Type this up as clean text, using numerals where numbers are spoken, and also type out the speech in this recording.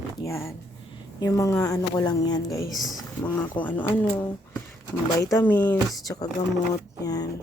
Yan. Yung mga ano ko lang yan, guys. Mga kung ano-ano. Mga vitamins, tsaka gamot. Yan.